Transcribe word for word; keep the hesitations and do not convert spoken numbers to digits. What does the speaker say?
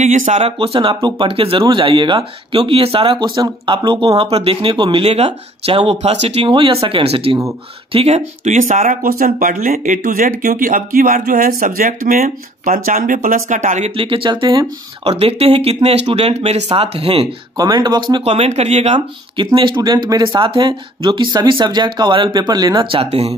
ये सारा क्वेश्चन आप लोग पढ़ के जरूर जाइएगा, क्योंकि ये सारा क्वेश्चन आप लोगों को वहां पर देखने को मिलेगा, चाहे वो फर्स्ट सिटिंग हो या सेकंड सिटिंग हो। ठीक है, तो ये सारा क्वेश्चन पढ़ लें ए टू जेड, क्योंकि अब की बार जो है सब्जेक्ट में पंचानवे प्लस का टारगेट लेके चलते हैं और देखते हैं कितने स्टूडेंट मेरे साथ हैं। कमेंट बॉक्स में कमेंट करिएगा कितने स्टूडेंट मेरे साथ हैं जो कि सभी सब्जेक्ट का वायरल पेपर लेना चाहते हैं।